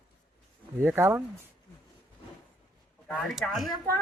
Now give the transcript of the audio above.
એ કારણ. ગાડી ચાલુ એમ.